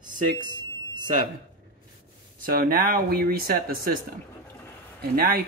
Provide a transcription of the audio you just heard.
6, 7. So now we reset the system. And now you